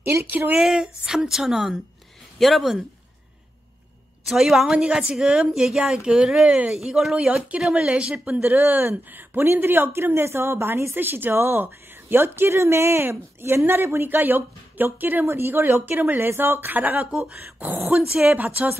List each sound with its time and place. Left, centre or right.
0.0 s speech: right
0.6 s speech: centre
4.3 s speech: centre; by 17.1 s right
18.2 s speech: right